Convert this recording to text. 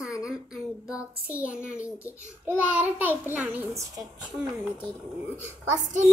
സാധനം അൺബോക്സ് ചെയ്യാനാണെങ്കിൽ ഒരു വേറെ ടൈപ്പിലാണ് ഇൻസ്ട്രക്ഷൻ വന്നിട്ടിരിക്കുന്നത്. ഫസ്റ്റ്.